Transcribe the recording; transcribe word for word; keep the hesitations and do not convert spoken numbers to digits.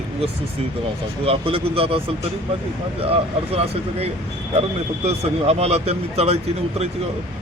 वस्तुस्थिती तुम्हाला सांगतो. अकोल्यातून जात असेल तरी माझी माझी अ- अडचण असायचं काही कारण नाही. फक्त संग आम्हाला त्यांनी चढायची आणि उतरायची.